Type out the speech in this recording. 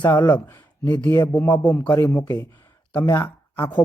અલગ. નિધિએ બૂમાબૂમ કરી મૂકી, તમે આંખો.